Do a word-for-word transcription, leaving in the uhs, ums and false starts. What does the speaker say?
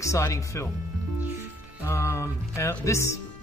Exciting film. Um, uh, this.